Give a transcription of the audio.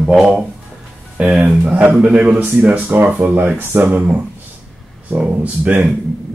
Ball, and I haven't been able to see that scar for like 7 months. So it's been.